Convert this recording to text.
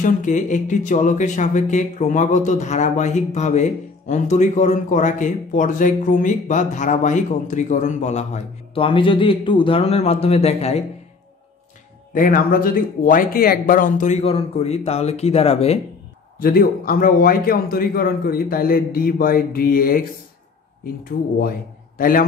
ফাংশনকে একটি চলকের সাপেক্ষে ক্রমাগত ধারাবাহিকভাবে অন্তরীকরণ করাকে পর্যায়ক্রমিক বা ধারাবাহিক অন্তরীকরণ বলা হয়। তো আমি যদি একটু উদাহরণের মাধ্যমে দেখাই, দেখেন আমরা যদি ওয়াইকে একবার অন্তরীকরণ করি তাহলে কি দাঁড়াবে? যদি আমরা ওয়াইকে অন্তরীকরণ করি তাহলে d by dx into y, তাহলে।